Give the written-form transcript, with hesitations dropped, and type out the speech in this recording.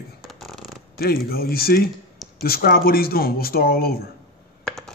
There you go. You see? Describe what he's doing. We'll start all over.